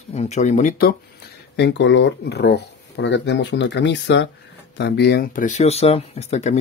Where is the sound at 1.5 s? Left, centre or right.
Left.